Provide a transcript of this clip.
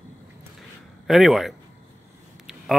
Anyway,